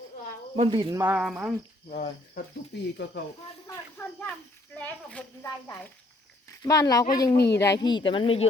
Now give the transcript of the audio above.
มันบินมามั้งว่าถ้าทุกปีก็เขา ท่อนย่ำแรงกับคนได้ไหน บ้านเราก็ยังมีได้พี่แต่มันไม่เยอะ